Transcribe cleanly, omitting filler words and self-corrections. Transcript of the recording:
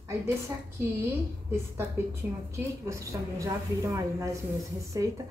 Aí desse aqui, desse tapetinho aqui, que vocês também já viram aí nas minhas receitas.